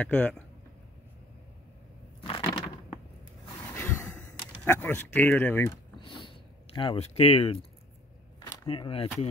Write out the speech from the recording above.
Back up. I was scared of him. I was scared. That raccoon.